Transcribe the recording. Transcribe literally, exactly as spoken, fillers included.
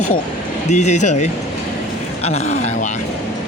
ดีเฉยๆ อะไรวะ